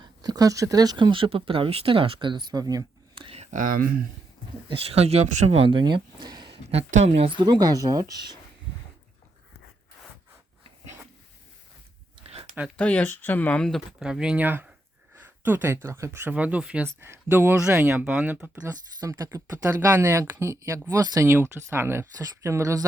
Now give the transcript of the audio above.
Tylko jeszcze troszkę muszę poprawić, troszkę dosłownie. Jeśli chodzi o przewody, nie? Natomiast druga rzecz, to jeszcze mam do poprawienia tutaj trochę przewodów jest do ułożenia, bo one po prostu są takie potargane jak włosy nieuczesane, coś w tym rodzaju.